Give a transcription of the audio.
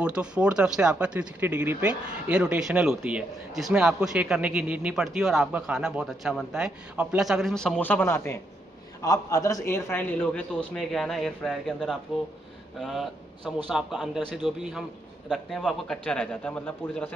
तो फोर तरफ से आपका 360 डिग्री पे ये रोटेशनल होती है, जिसमें आपको शेक करने की नीड नहीं पड़ती और आपका खाना बहुत अच्छा बनता है। और प्लस अगर इसमें समोसा बनाते हैं आप, others air fryer ले लोगे तो उसमें क्या है ना, एयर फ्रायर के अंदर आपको समोसा आपका अंदर से जो भी हम रखते हैं वो आपका कच्चा रह जाता है, मतलब पूरी तरह से।